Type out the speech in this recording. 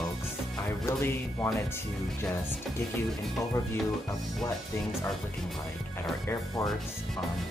Folks, I really wanted to just give you an overview of what things are looking like at our airports on